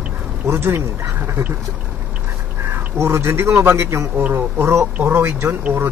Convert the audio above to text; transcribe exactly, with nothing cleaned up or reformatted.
Orojun입니다. Orojun, di ko mabanggit yung Oro, Oro, Oroijon, Oro.